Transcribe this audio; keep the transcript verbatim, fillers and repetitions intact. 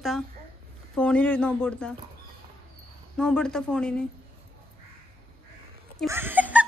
ഫോണിനൊരു നോമ്പ് കൊടുത്താ, നോമ്പെടുത്ത ഫോണിന്.